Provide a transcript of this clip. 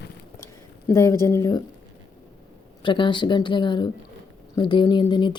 దైవజనులు ప్రకాష్ గంటల గారు, మరి దేవుని యందు.